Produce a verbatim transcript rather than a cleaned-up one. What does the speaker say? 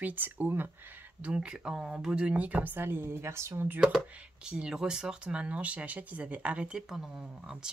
Sweet Home, donc en Bodoni comme ça, les versions dures qu'ils ressortent maintenant chez Hachette. Ils avaient arrêté pendant un petit